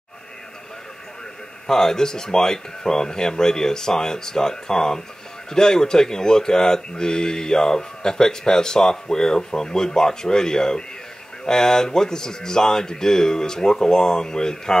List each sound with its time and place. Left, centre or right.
1.7 s a man's voice: centre